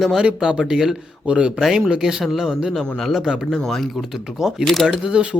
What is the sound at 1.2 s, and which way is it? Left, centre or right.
Speech, right.